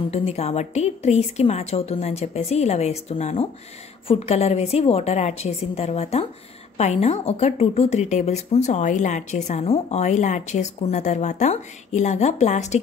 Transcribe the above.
ఉంటుంది కాబట్టి ట్రీస్కి మ్యాచ్ అవుతుందని చెప్పేసి ఇలా వేస్తున్నాను. ఫుడ్ కలర్ వేసి వాటర్ యాడ్ చేసిన తర్వాత పైన ఒక 2 to 3 tablespoons oil add చేశాను. ఆయిల్ యాడ్ చేసుకున్న తర్వాత ఇలాగా ప్లాస్టిక్